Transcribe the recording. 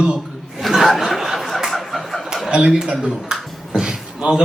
നോക്ക്, അല്ലെങ്കിൽ കണ്ടു നോക്ക്.